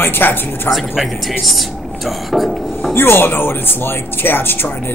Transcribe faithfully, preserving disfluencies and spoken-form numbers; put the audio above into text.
Cats when you're trying to play I can taste dog. You all know what it's like. Cats trying to.